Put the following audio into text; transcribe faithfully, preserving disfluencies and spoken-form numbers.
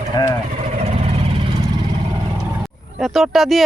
হ্যাঁ। তোরটা দিয়ে।